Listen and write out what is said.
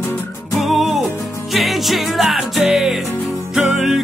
Bu gecelerde.